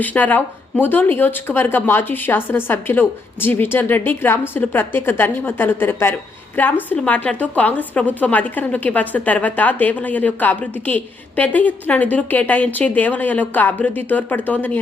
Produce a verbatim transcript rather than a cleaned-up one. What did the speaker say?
కృష్ణారావు, ముధోల్ నియోజకవర్గ మాజీ శాసనసభ్యులు జి విఠల్ రెడ్డి గ్రామస్తులు ప్రత్యేక ధన్యవాదాలు తెలిపారు. గ్రామస్తులు మాట్లాడుతూ కాంగ్రెస్ ప్రభుత్వం అధికారంలోకి వచ్చిన తర్వాత దేవాలయాల యొక్క అభివృద్ధికి పెద్ద ఎత్తున నిధులు కేటాయించి దేవాలయాల యొక్క అభివృద్ధి తోడ్పడుతోందని.